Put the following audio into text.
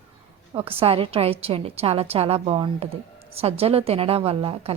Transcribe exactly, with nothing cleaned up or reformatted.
ఒకసారి ట్రై చేయండి, చాలా చాలా బాగుంటుంది. సజ్జలు తినడం వల్ల.